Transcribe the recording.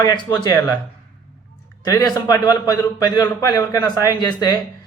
Expose చేయాలా? Telugu Desam party వాళ్ళు 10,000 రూపాయలు ఎవరికైనా సాయం చేస్తే.